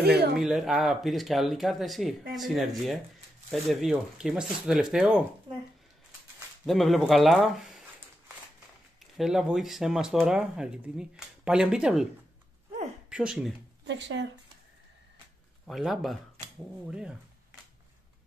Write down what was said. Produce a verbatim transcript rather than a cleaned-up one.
Μίλλερ. Α, πήρες και άλλη κάρτα εσύ? Ναι, Synergy, ε. πέντε δύο. Και είμαστε στο τελευταίο. Ναι. Δεν με βλέπω καλά. Έλα, βοήθησέ μας τώρα. Αργεντινή. Πάλι unbeatable. Ναι. Ποιος είναι; Δεν ξέρω. Ο Αλάμπα. Ω, ωραία.